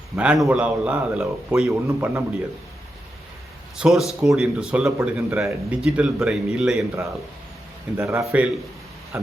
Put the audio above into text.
மேனுவலாவெல்லாம் அதில் போய் ஒன்றும் பண்ண முடியாது. சோர்ஸ் கோட் என்று சொல்லப்படுகின்ற டிஜிட்டல் பிரெயின் இல்லை என்றால் இந்த ரஃபேல்.